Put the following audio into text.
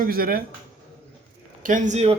Üzere. Kendinize iyi bakın.